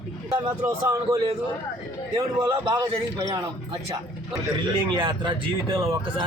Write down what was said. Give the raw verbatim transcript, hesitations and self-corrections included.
యాత్రలో వస్తాం అనుకోలేదు, దేవుడి వల్ల బాగా జరిగింది ప్రయాణం. అచ్చా. థ్రిల్లింగ్ యాత్ర జీవితంలో ఒక్కసారి.